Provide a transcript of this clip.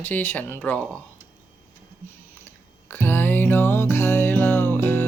ที่ฉันรอ ใครหนอใครเล่าเอ่